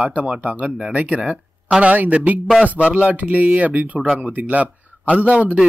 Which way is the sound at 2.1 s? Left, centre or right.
Right.